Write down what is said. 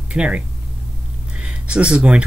Canary. So this is going to